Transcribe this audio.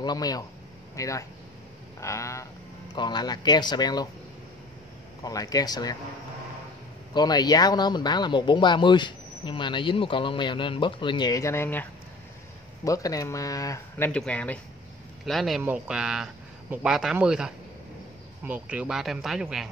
Lông mèo ngay đây. Còn lại là ken xà beng luôn, còn lại ken xà beng. Con này giá của nó mình bán là 1430, nhưng mà nó dính một con lông mèo nên bớt lên nhẹ cho anh em nha, bớt anh em 50 ngàn đi, lấy anh em 1380 thôi, 1.380.000.